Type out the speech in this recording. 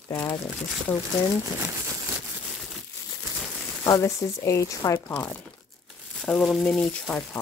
Bag I just opened. Oh, this is a tripod. A little mini tripod.